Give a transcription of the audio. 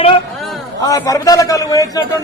ఆ పర్వతాల కళ్ళు పోయించినట్టు.